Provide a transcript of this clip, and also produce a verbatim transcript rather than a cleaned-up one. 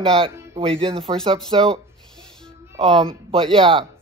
Not what he did in the first episode. Um, but yeah.